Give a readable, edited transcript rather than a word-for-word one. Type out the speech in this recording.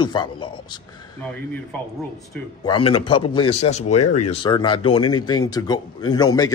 Follow laws. No, you need to follow rules too. Well, I'm in a publicly accessible area, sir, not doing anything to go, you know, make